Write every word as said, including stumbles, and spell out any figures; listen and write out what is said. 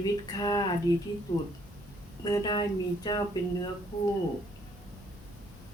วิตข้าดีที่สุด เมื่อได้มีเจ้าเป็นเนื้อคู่